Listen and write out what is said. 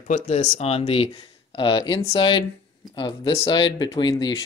Put this on the inside of this side between the